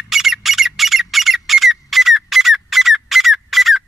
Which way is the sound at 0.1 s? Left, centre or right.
Centre.